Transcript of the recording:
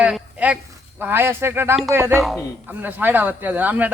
এক হাইয়েস্ট একটা দাম কইয়া দেয়, আপনি 60,000 টাকা দেন। আপনি।